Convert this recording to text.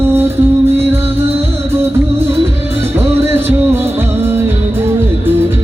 তুমি রাঙা বধূ করেছো আমায়।